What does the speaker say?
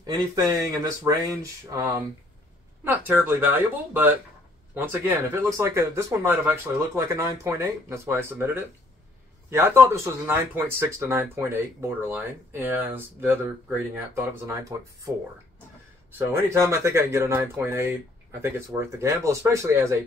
Anything in this range, not terribly valuable, but once again, if it looks like this one might have actually looked like a 9.8. That's why I submitted it. Yeah, I thought this was a 9.6 to 9.8 borderline, and the other grading app thought it was a 9.4. So anytime I think I can get a 9.8, I think it's worth the gamble, especially as a